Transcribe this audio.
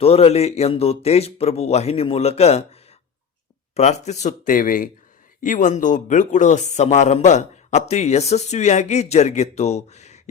ತೋರಲಿ ಎಂದು ತೇಜ್ ಪ್ರಭು ವಾಹಿನಿ ಮೂಲಕ ಪ್ರಾರ್ಥಿಸುತ್ತೇವೆ. ಈ ಒಂದು ಬೀಳ್ಕೊಡುವ ಸಮಾರಂಭ ಅತಿ ಯಶಸ್ವಿಯಾಗಿ ಜರುಗಿತ್ತು.